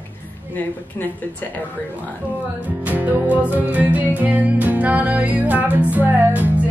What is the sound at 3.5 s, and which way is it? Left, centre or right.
Music, centre.